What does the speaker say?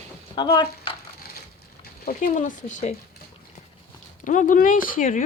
Ha var. Bakayım bu nasıl bir şey. Ama bu ne işe yarıyor?